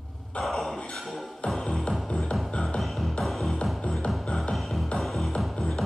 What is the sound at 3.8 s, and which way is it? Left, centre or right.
Music, centre.